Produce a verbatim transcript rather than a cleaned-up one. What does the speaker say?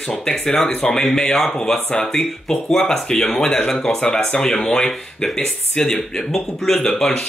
Sont excellentes et sont même meilleures pour votre santé. Pourquoi? Parce qu'il y a moins d'agents de conservation, il y a moins de pesticides, il y a beaucoup plus de bonnes choses.